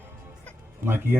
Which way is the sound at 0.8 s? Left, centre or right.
Right.